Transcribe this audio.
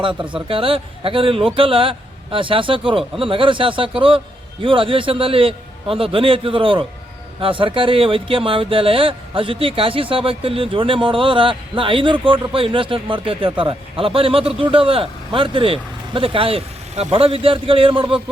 ಮಾಡತ್ತಾರ ಸರ್ಕಾರ. ಯಾಕಂದ್ರೆ ಲೋಕಲ್ ಶಾಸಕರು, ಅಂದ್ರೆ ನಗರ ಶಾಸಕರು ಇವರು ಅಧಿವೇಶನದಲ್ಲಿ ಒಂದು ಧ್ವನಿ ಎತ್ತಿದ್ರು ಅವರು. ಸರ್ಕಾರಿ ವೈದ್ಯಕೀಯ ಮಹಾವಿದ್ಯಾಲಯ ಅದ್ರ ಜೊತೆ ಖಾಸಗಿ ಸಹಭಾಗಿತ್ವದಲ್ಲಿ ಜೋಡಣೆ ಮಾಡೋದಾದ್ರೆ ನಾ 500 ಕೋಟಿ ರೂಪಾಯಿ ಇನ್ವೆಸ್ಟ್ಮೆಂಟ್ ಮಾಡ್ತೀವಿ ಅಂತ ಹೇಳ್ತಾರೆ. ಅಲ್ಲಪ್ಪ, ನಿಮ್ಮ ಹತ್ರ ದುಡ್ಡು ಅದ, ಮಾಡ್ತೀರಿ. ಮತ್ತು ಬಡ ವಿದ್ಯಾರ್ಥಿಗಳು ಏನು ಮಾಡಬೇಕು?